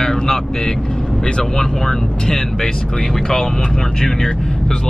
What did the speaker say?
Not big, but he's a one horn 10 basically. We call him One Horn Junior because